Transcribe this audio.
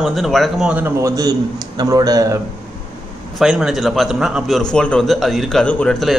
வந்து வழக்கமாக வந்து நம்ம வந்து நம்மளோட ஃபைல் மேனேஜரில் பார்த்தோம்னா அப்படி ஒரு ஃபோல்டர் வந்து அது இருக்காது. ஒரு இடத்துல.